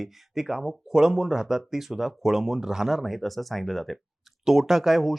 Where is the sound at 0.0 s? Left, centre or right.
Centre.